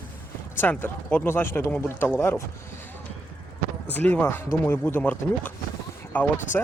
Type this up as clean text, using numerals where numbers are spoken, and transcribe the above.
Центр. Однозначно, я думаю, буде Таловеров. Зліва, думаю, буде Мартинюк. А от це.